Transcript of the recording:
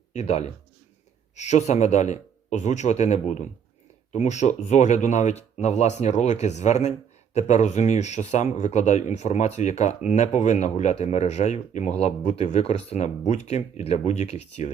І далі. Що саме далі, озвучувати не буду. Тому що з огляду навіть на власні ролики звернень, тепер розумію, що сам викладаю інформацію, яка не повинна гуляти мережею і могла б бути використана будь-ким і для будь-яких цілей.